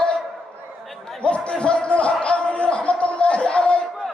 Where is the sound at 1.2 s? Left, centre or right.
Left.